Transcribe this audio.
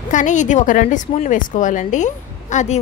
కానీ ఇది ఒక 2 స్పూన్లు వేసుకోవాలండి. అది.